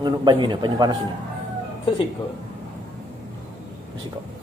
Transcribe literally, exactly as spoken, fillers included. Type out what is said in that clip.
Banyu ini, banyu panas ini. Terus ikut. Masih kok.